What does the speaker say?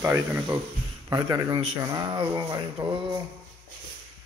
Ahí tiene todo. Ahí tiene aire acondicionado, ahí todo.